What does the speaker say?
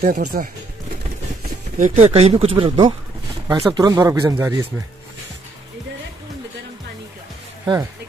थोड़ा सा एक तो कहीं भी कुछ भी रख दो भाई साहब, तुरंत बर्फ की जम जा रही है इसमें। इधर है कुंड गर्म पानी का। हाँ।